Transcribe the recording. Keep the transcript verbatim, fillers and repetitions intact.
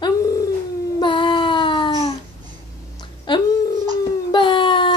Emba. Emba.